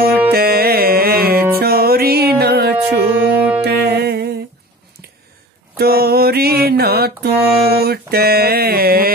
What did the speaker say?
छोरी ना छूटे, तोरी ना टूटे।